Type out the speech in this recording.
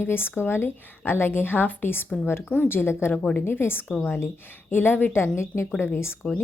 వేసుకోవాలి. అలాగే half tea spoon వరకు జీలకర్ర పొడిని వేసుకోవాలి. ఇలా వీటన్నిటిని కూడా వేసుకొని.